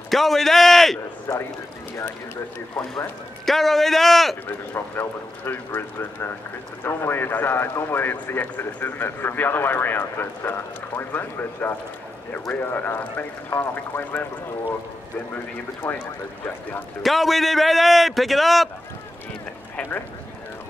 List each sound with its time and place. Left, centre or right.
0.1 s a man's voice: centre
1.3 s speech: left
3.4 s a man's voice: centre
4.7 s a man's voice: left
17.0 s a man's voice: centre